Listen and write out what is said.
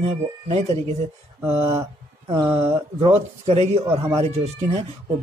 है वो नए तरीके से ग्रोथ करेगी और हमारी जो स्किन है वो।